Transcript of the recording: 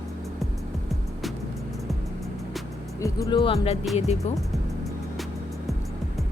এগুলো আমরা দিয়ে দেব।